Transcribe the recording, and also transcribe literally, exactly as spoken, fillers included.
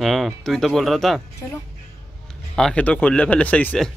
हाँ तू ही तो बोल रहा था। चलो आंखें तो खोल ले पहले सही से।